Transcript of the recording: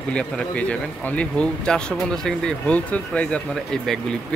গুলি আপনারা পেয়ে যাবেন অনলি 450 টাকা, কিন্তু এই হোলসেল প্রাইসে আপনারা এই ব্যাগগুলি।